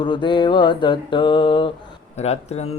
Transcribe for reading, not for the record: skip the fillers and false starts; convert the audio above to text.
Gurudev Datta. रात्रं.